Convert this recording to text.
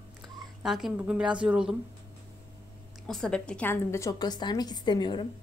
Lakin bugün biraz yoruldum. O sebeple kendimi de çok göstermek istemiyorum.